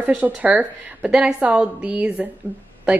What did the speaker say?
Artificial turf, but then I saw these like